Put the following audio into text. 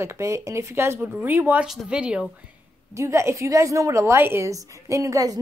Clickbait, and if you guys would rewatch the video, if you guys know what a light is, then you guys